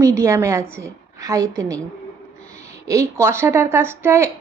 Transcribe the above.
মিডিয়ামে আছে, হাইতে নেই। এই কষাটার কাজটাই।